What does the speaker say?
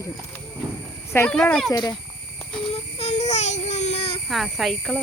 സൈക്കിളോടാ അച്ചേരെ. ആ സൈക്കിൾ.